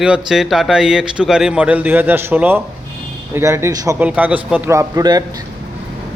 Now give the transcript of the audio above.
হচ্ছে tata EX2 গাড়ি, model 2016। এই গাড়িটির সকল কাগজপত্র up to date.